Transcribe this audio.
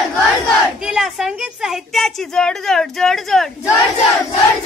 गोड गोड. तिला संगीत साहित्याची जोड जोड जोड जोड. जोड जोड जोड.